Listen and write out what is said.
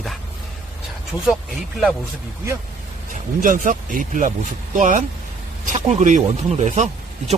자, 조석 A필라 모습이고요. 자, 운전석 A필라 모습 또한 charcoal gray one tone으로 해서 이쪽.